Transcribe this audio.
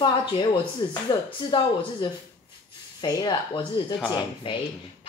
发觉我自己知道我自己肥了，我自己就减肥。